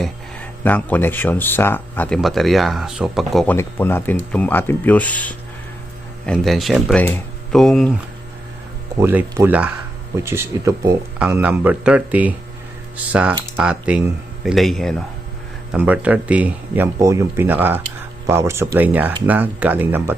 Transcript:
Ng connection sa ating baterya. So pagko-connect po natin itong ating fuse, and then syempre itong kulay pula, which is ito po ang number 30 sa ating relay, ano. Number 30, yan po yung pinaka power supply niya na galing ng baterya.